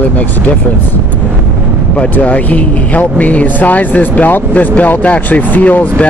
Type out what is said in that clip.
Makes a difference. But he helped me size this belt. This belt actually feels better.